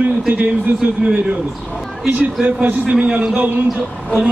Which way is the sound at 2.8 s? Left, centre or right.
Right.